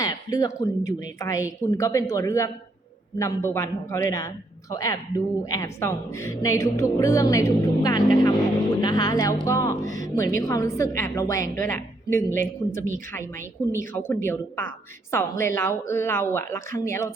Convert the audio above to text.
อบเลือกคุณอยู่ในใจ คุณก็เป็นตัวเลือก number one ของเขาเลยนะ เขาแอบดูแอบส่องในทุกๆเรื่องในทุกๆการกระทำของคุณนะคะ แล้วก็เหมือนมีความรู้สึกแอบระแวงด้วยแหละหนึ่งเลยคุณจะมีใครไหม คุณมีเขาคนเดียวหรือเปล่าสองเลยแล้วเราอะรักครั้งเนี้ยเรา